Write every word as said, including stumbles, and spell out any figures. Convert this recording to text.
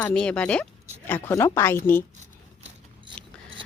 আমি এবারে এখনও পাইনি।